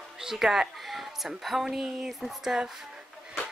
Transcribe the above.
She got some ponies and stuff.